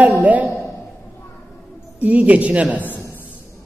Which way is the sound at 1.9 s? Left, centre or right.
Centre.